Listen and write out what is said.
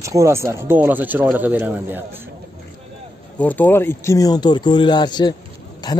Chiqaverasizlar, xudo xohlasa chiroyli qilib beraman deyapti. O'rtoqlar, 2014 ko'ringlarchi.